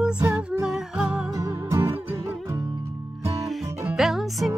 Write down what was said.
Of my heart and bouncing.